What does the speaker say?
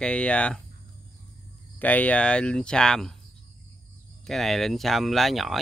Cây linh sam. Cái này linh sam lá nhỏ.